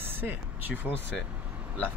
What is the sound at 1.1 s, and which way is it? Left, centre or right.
Speech, centre.